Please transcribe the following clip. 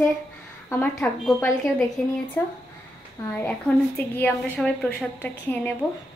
আমার ঠাকুর গোপালকেও দেখে নিয়েছো। আর এখন হচ্ছে গিয়ে আমরা সবাই প্রসাদটা খেয়ে নেব।